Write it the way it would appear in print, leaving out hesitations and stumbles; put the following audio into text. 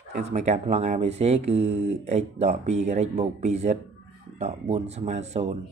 ចឹងសមីការប្លង់ ABC គឺ x ដក 2y បូក 2z ដក4ស្មើ0។